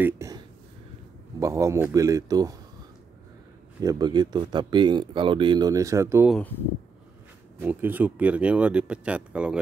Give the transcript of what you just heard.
Bahwa mobil itu ya begitu. Tapi kalau di Indonesia tuh mungkin supirnya udah dipecat kalau nggak.